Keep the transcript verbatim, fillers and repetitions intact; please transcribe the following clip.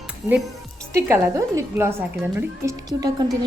Lipstick ಅಲ್ಲ ಅದು, lip glass ಹಾಕಿದೆ ನೋಡಿ, ಎಷ್ಟು ಕ್ಯೂಟಾಗಿ ಕಾಣ್ತಿದೆ.